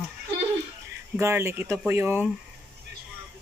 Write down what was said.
Garlic. Ito po yung